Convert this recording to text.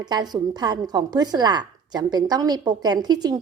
การสูญพันธุ์ของพืชสละจำเป็นต้องมีโปรแกรมที่จริง